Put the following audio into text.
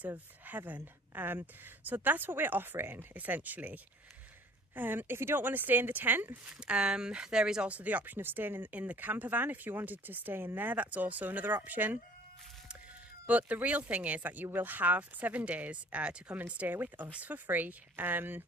Of heaven. So that's what we're offering essentially. If you don't want to stay in the tent, there is also the option of staying in the campervan. If you wanted to stay in there, that's also another option. But the real thing is that you will have 7 days to come and stay with us for free.